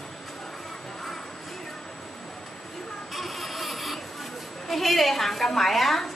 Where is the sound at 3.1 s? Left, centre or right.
Centre.